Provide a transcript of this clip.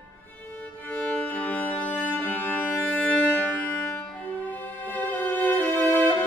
(no speech)